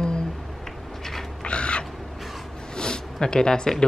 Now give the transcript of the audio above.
Okay, that's it.